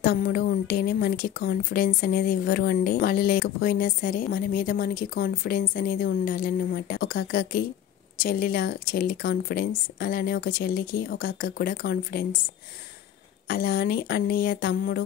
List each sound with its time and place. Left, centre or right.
0.0 s a woman's voice: left
13.5 s a woman's voice: left